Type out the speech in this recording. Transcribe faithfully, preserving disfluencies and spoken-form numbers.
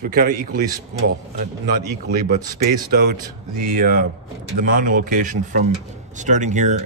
We kind of equally, well, not equally, but spaced out the, uh, the mounting location from starting here.